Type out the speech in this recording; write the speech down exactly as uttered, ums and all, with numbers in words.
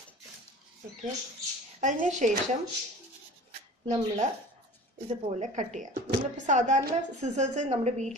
Okay, അതിനുശേഷം നമ്മൾ ഇതുപോലെ കട്ട് ചെയ്യാം. നമ്മളിപ്പോൾ സാധാരണ സിസേഴ്സ് നമ്മുടെ വീട്ടിൽ.